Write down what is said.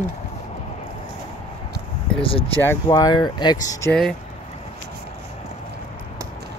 It is a Jaguar XJ.